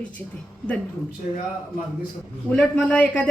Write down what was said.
इच्छिते. धन्यवाद. तुमच्या या मागणी उलट मला एखाद्या.